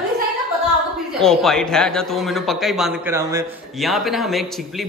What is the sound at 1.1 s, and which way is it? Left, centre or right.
A man's voice, centre.